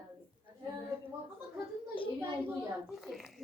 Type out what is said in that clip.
Ama kadın da yok. Evin olduğu yer.